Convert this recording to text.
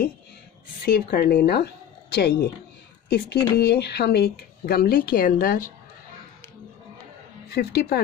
Save कर लेना चाहिए। इसके लिए हम एक गमले के अंदर 50%